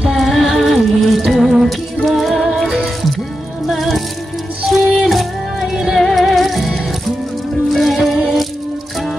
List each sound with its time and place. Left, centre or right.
0.1 s music: centre
5.0 s music: centre